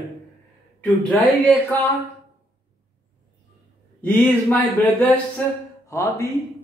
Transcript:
To drive a car is my brother's hobby.